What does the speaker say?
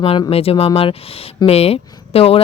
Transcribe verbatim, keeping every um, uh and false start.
মেজো মামার মেয়ে। তো ওরা।